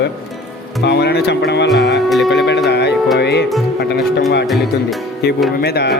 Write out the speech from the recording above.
పాములను చంపడం వల్ల ఎలుకల బెడద ఎక్కువై పంట నష్టం వాటిల్లుతుంది. ఈ భూమి మీద.